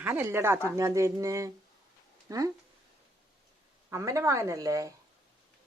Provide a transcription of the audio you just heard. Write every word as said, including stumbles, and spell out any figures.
ഞാനല്ലടാ തിന്നാൻ തരുന്നേ. അമ്മന്റെ മകനല്ലേ?